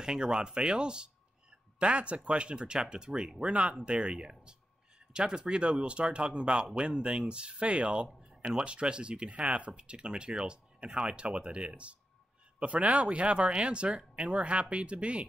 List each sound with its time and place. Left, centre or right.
0.0 s speech: centre